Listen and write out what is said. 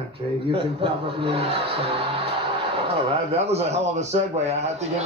You can probably say. Oh, that was a hell of a segue. I have to give